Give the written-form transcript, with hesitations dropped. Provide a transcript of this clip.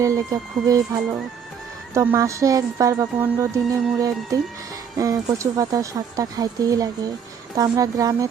লেগে খুবই ভালো। তো মাসে একবার বা 15 দিনে মুড়ে একদিন কচু পাতার শাকটা খাইতেই লাগে। তো আমরা গ্রামে।